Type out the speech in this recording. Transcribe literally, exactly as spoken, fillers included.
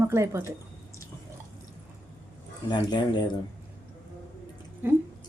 ముక్కలు అయిపోతాయి. దాంట్లో ఏం లేదు. ఉం?